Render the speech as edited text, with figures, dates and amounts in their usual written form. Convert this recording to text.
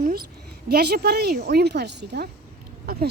Gerçek para değil, oyun parasıyla. Bakın.